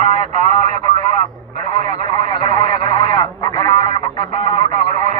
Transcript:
താറാവിനെ കൊണ്ടുപോവാ. അങ്ങോട്ട് പോരാ, അങ്ങോട്ട് പോരാ, അങ്ങോട്ട് പോരാ, അങ്ങോട്ട് പോരാ. കുട്ടനാടൻ മുട്ടത്താറാവട്ടോ, അങ്ങോട്ട് പോരാ.